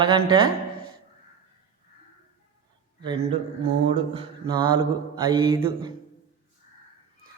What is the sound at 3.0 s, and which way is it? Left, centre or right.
Mantra, centre.